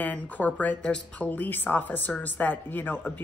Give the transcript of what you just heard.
corporate. There's police officers that, you know, abuse.